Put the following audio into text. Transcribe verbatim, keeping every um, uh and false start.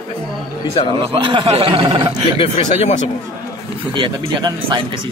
Bisa kan, Pak? Nyck de Vries aja masuk. Iya, tapi dia kan sign ke.